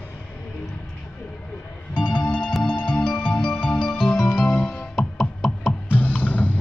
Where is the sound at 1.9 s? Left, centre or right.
Left.